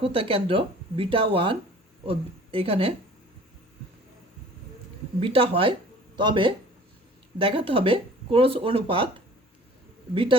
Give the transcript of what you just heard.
কেন্দ্র beta one ও এখানে beta হয়, তবে দেখাতে হবে ক্রস অনুপাত বিটা।